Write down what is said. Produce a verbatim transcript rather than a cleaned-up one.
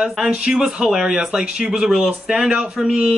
And she was hilarious. Like, she was a real standout for me.